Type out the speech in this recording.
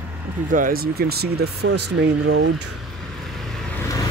Okay guys, you can see the first main road.